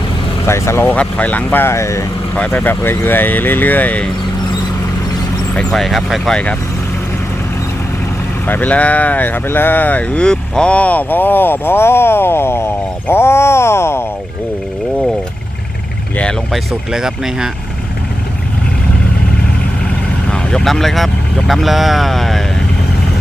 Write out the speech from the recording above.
ใส่ slow ครับถอยหลังไป ถอยไปแบบเอื่อยๆเรื่อยๆค่อยๆครับค่อยๆครับ ไปไปเลยถอยไปเลยอึบพอพอพอ พอ โอ้โห แย่ลงไปสุดเลยครับนี่ฮะ อ้าวยกดำเลยครับ ยกดำเลย